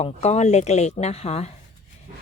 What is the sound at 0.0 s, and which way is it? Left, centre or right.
Speech, left.